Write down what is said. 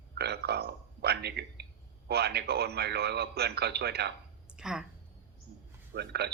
ก็วันนี้ก็โอนมา100ว่าเพื่อนเขาช่วยทำ ค่ะ เพื่อนเขา